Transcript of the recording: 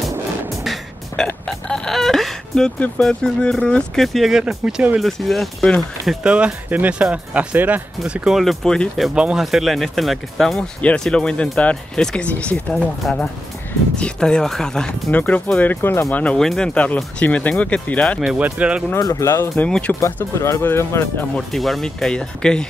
No te pases de rosca si agarras mucha velocidad. Bueno, estaba en esa acera, no sé cómo le puedo ir. Vamos a hacerla en esta en la que estamos. Y ahora sí lo voy a intentar. Es que sí, sí está de bajada. Sí está de bajada. No creo poder con la mano, voy a intentarlo. Si me tengo que tirar, me voy a tirar a alguno de los lados. No hay mucho pasto, pero algo debe amortiguar mi caída. Ok,